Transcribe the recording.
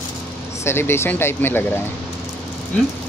Celebration type में लग रहा है।